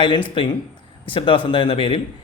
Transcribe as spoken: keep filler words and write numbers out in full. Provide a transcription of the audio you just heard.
Silent spring, നിശബ്ദ വസന്തം എന്ന പേരിൽ.